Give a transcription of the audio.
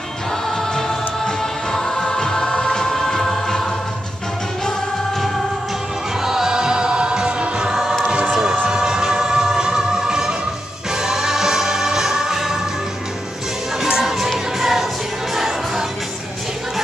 He's a force.